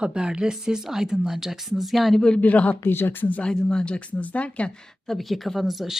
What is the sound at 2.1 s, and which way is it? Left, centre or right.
Speech, centre.